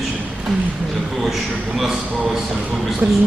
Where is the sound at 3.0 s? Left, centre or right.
Right.